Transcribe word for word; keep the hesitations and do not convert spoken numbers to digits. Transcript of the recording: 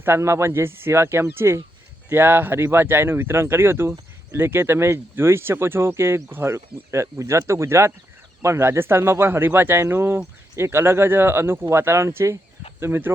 રાજસ્થાનમાં પણ જે સેવા કેમ્પ છે ત્યાં હરિભા ચાયનું વિતરણ કર્યું હતું. એટલે કે તમે જોઈ શકો છો કે ગુજરાત તો ગુજરાત, પણ રાજસ્થાનમાં પણ હરિભા ચાયનું એક અલગ જ અનોખું વાતાવરણ છે. તો મિત્રો.